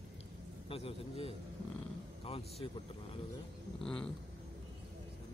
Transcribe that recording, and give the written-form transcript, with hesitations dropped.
தக்காளி சோறு செஞ்சு காளான் 65 போட்டுடலாம் அளவு.